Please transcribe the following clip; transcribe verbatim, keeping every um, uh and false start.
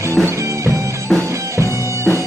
(no speech)